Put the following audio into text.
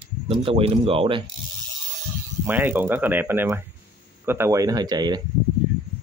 Núm tay quay núm gỗ đây. Máy còn rất là đẹp anh em ơi. Có tay quay nó hơi chày đây.